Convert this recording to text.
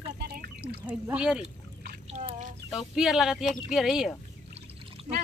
पियरी तो पियर लगत है कि पियर ही है।